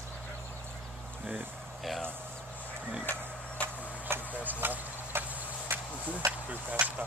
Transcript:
8. Yeah. 8. Fast enough. Too fast.